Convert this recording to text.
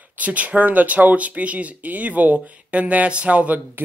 to turn the Toad species evil, and that's how the